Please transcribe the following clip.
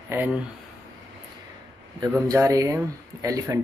And जब हम जा रहे हैं एलिफेंट।